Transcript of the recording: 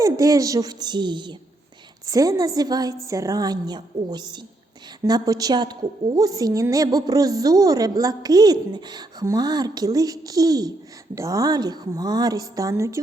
Де жовтіє. Це називається рання осінь. На початку осені небо прозоре, блакитне, хмарки легкі. Далі хмари стануть.